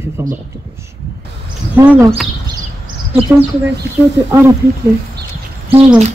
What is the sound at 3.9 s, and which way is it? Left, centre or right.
Speech, right.